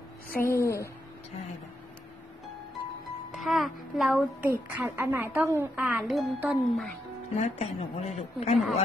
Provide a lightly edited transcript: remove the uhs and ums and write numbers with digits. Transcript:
C ใช่ลูก ถ้าเราติดขัดอันไหนต้องอ่านเริ่มต้นใหม่ แล้วแต่หนูเลยลูกถ้าหนู